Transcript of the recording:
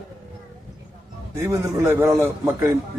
தேவேந்திர குல வேளாள மக்களின்.